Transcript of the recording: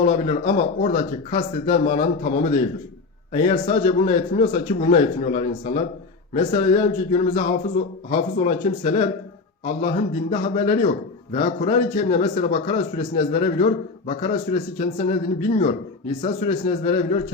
Olabilir ama oradaki kastedilen mananın tamamı değildir. Eğer sadece bununla yetiniyorsa ki bununla yetiniyorlar insanlar. Mesela diyelim ki günümüzde hafız olan kimseler Allah'ın dinde haberleri yok. Veya Kur'an-ı Kerim'de mesela Bakara suresini ezbere biliyor. Bakara suresi kendisine ne dediğini bilmiyor. Nisa suresini ezbere biliyor.